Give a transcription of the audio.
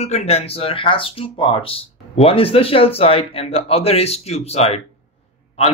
Condenser has two parts. One is the shell side and the other is tube side. On